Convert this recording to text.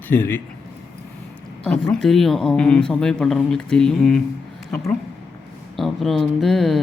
சரி. அது தெரியும், அவங்க சமையல் பண்ணுறவங்களுக்கு தெரியும். அப்புறம்? அப்புறம் வந்து.